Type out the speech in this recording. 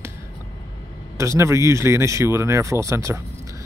There's never usually an issue with an airflow sensor.